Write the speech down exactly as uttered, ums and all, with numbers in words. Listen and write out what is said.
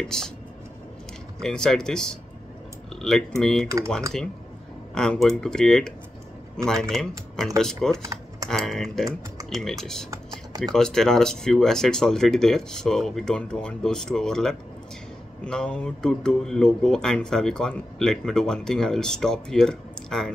Inside this, let me do one thing. I am going to create my name underscore and then images, because there are a few assets already there, so we don't want those to overlap. Now to do logo and favicon, let me do one thing. I will stop here and